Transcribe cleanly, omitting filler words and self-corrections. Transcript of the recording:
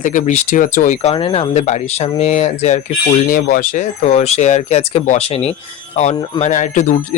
থেকে বৃষ্টি হচ্ছে, ওই কারণে না আমাদের বাড়ির সামনে যে আর কি ফুল নিয়ে বসে, তো সে আর কি আজকে বসেনি, মানে আর একটু দূর।